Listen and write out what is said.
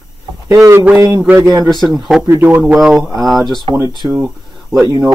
Hey Wayne, Greg Anderson, hope you're doing well. I just wanted to let you know